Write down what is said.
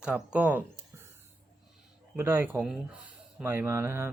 ครับก็ เมื่อได้ของ ใหม่มานะฮะ